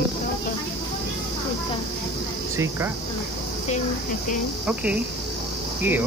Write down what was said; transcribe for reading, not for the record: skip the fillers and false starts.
Suica. Suica? 1500円。 Okay. いいよ。